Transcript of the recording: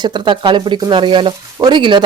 എത്ര തക്കാളി പിടിക്കുന്ന അറിയാലോ. 1 കിലോ.